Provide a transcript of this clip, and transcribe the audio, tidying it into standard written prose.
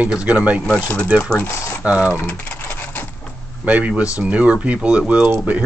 It's going to make much of a difference. Maybe with some newer people it will, but here.